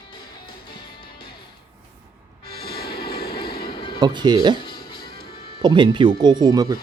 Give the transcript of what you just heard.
โอเค เอ๊ะ ผมเห็นผิวโกคูมาแ